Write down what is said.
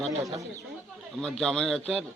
আমার টাকা, আমার জামাই আছে আর।